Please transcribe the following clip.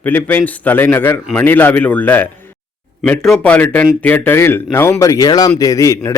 Philippines தலைநகர் மணிலாவில் உள்ள metropolitan தியேட்டரில் நவம்பர் 7ஆம் தேதி.